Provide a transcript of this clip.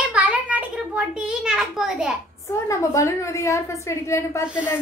Balloon அடிக்கிற போட்டி நடக்க போகுது. சோ நம்ம பலூன் வந்து யார் ஃபர்ஸ்ட் அடிக்கலாம்னு பார்த்தலாம்.